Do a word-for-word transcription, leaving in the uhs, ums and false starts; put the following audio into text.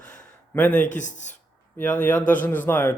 У мене якісь. Я, я навіть не знаю.